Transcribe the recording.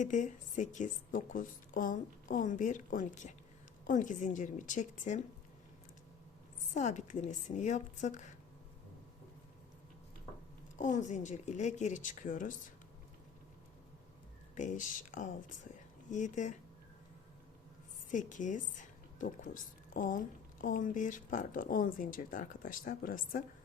7, 8, 9, 10, 11, 12. 12 zincirimi çektim. Sabitlemesini yaptık. 10 zincir ile geri çıkıyoruz. 5, 6, 7, 8, 9, 10, 11, pardon 10 zincirde arkadaşlar burası.